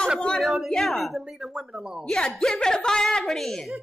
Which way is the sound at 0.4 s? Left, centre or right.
Centre.